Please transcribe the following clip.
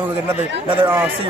We're gonna get another series.